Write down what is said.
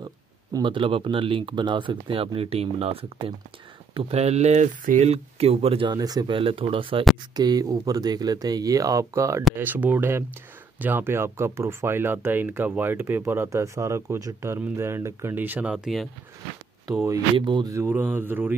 मतलब अपना लिंक बना सकते हैं, अपनी टीम बना सकते हैं। तो पहले सेल के ऊपर जाने से पहले थोड़ा सा इसके ऊपर देख लेते हैं। ये आपका डैशबोर्ड है जहाँ पे आपका प्रोफाइल आता है, इनका वाइट पेपर आता है, सारा कुछ terms and condition आती हैं। तो ये बहुत ज़रूरी।